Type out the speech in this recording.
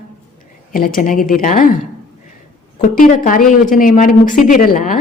ಎಲ್ಲ ಚೆನ್ನಾಗಿದ್ದೀರಾ? ಕೊಟ್ಟಿರೋ ಕಾರ್ಯಯೋಜನೆ ಮಾಡಿ ಮುಗಿಸಿದ್ದೀರಲ್ಲ?